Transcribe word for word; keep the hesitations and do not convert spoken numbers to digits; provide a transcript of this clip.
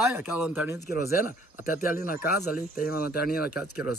Aquela lanterninha de querosene, até tem ali na casa, ali, tem uma lanterninha daquela de querosene.